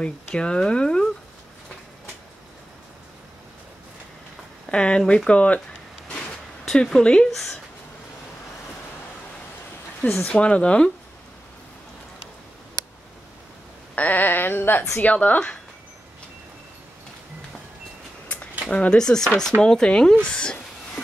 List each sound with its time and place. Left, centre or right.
0.0 s speech: centre
4.6 s speech: centre
6.6 s speech: centre
10.2 s speech: left
13.9 s speech: left
18.7 s speech: centre